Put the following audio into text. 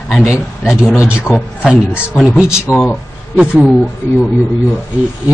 And radiological findings on which, or if you